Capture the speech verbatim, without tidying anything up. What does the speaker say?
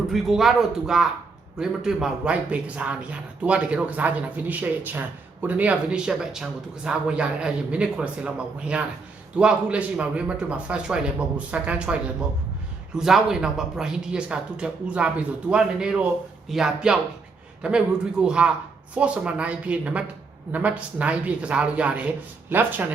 Rodrigo ကတော့သူက Real Madrid မှာ right back ကစားနေရတာ။သူကတကယ်တော့ကစားနေတာ Vinicius ရဲ့အခြမ်းဟိုတနေ့က Vinicius ဘက်အခြမ်းကိုသူကစားခွင့်ရတယ်။အဲဒီမိနစ်ရှစ်ဆယ်လောက်မှဝင်ရတယ်။သူကအခုလက်ရှိမှာ Real Madrid မှာ first choice လည်းမဟုတ်ဘူး၊ second choice လည်းမဟုတ်ဘူး။လူစားဝင်တော့မှ Brahim Diaz ကသူ့ထက်ဦးစားပေးဆိုသူကနည်းနည်းတော့နေရာပျောက်နေပြီ။ဒါပေမဲ့ Rodrigo ဟာ false number nineဖြစ်နံပါတ်နံပါတ်ကိုးဖြစ်ကစားလို့ရတယ်။ Left channel။